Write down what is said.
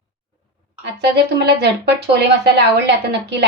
आजचा जर तुम्हाला झटपट छोले मसाला आवडला तर नक्की.